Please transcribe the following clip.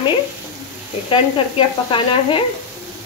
में टर्न करके अब पकाना है।